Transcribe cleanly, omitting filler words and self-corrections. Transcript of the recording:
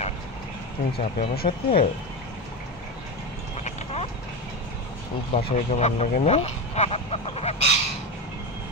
তুমি যাবে আমার সাথে? বাসায় একা ভালো লাগে না?